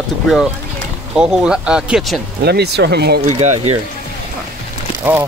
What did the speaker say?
To grill a whole kitchen. Let me show him what we got here. Oh.